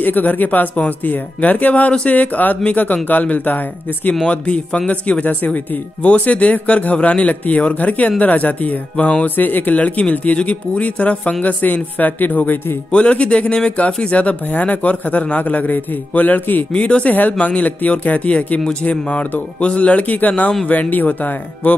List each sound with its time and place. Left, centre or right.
0.0 s speech: left
12.9 s speech: centre
16.7 s speech: centre